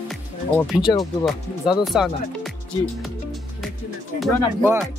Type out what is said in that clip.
ཨོ་ཕིན་ཅ་རོག་ཏུ་བ་ཟ་དོ་ས་ན་ཅི། ཝ།